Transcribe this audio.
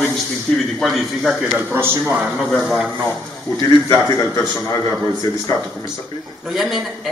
Distintivi di qualifica che dal prossimo anno verranno utilizzati dal personale della Polizia di Stato, come sapete. Lo Yemen.